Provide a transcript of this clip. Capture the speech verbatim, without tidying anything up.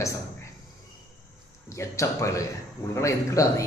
பேசுகிறாங்க. எச்சப்பயலுங்க, உங்களுக்கெல்லாம் எதுக்குடா அது?